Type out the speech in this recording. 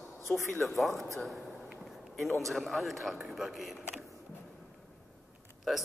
So viele Worte in unseren Alltag übergehen. Da ist